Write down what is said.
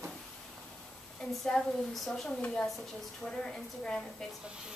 Instead, we will use social media such as Twitter, Instagram, and Facebook to